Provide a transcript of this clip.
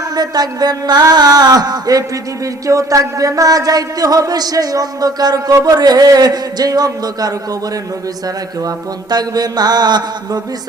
আপনি থাকবেন না, এই পৃথিবীর কেউ থাকবে না, যাইতে হবে সেই অন্ধকার কবরে, যেই অন্ধকার কবরে নবী ছাড়া কেউ আপন থাকবে না, নবী।